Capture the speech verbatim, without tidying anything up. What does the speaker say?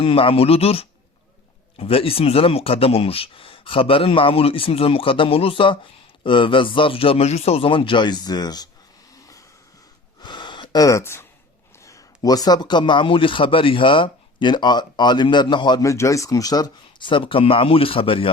Ma'muludur ve isim üzerine mukaddem olmuş. Haberin ma'mulu isim üzerine mukaddem olursa e, ve zarf car mecrursa o zaman caizdir. Evet. Ve sebka ma'muli haberiha, yani alimler, nahu alimler caiz kılmışlar. Sebka ma'muli haberiha.